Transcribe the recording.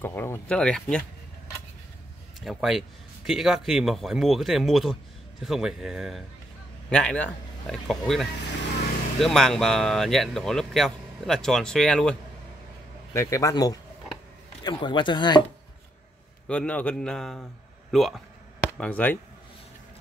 Cỏ nó còn rất là đẹp nhé. Em quay kỹ các bác khi mà hỏi mua cứ thế mua thôi, chứ không phải ngại nữa. Đấy, cỏ cái này giữa màng và nhện đỏ lớp keo rất là tròn xoe luôn. Đây cái bát 1, em quay bát thứ hai, gân lụa bằng giấy.